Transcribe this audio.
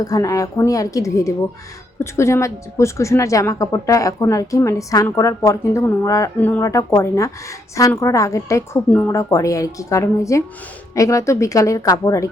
এখানে এখনই আর কি ধুয়ে দেবো। পুচকুসোনার জামা কাপড়টা এখন আর কি মানে স্নান করার পর কিন্তু নোংরাটা করে না, স্নান করার আগেরটাই খুব নোংরা করে আর কি। কারণ ওই যে এগুলো তো বিকালের কাপড় আর।